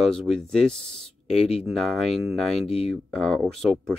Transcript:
Because with this 89, 90 or so